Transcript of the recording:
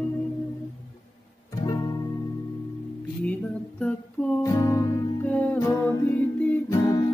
Pinagtagpo pero di.